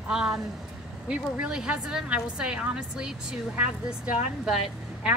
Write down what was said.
We were really hesitant, I will say honestly, to have this done, but